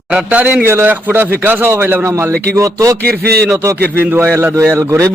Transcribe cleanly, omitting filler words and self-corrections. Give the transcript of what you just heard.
সারাটা দিন গেল, এক ফুটা ফিকা চাও পাইলাম না। মালিক গো, অত কিরফিন, অত কিরফিন, দুয়াই আল্লাহ, দুয়াই আল্লাহ, গরিব।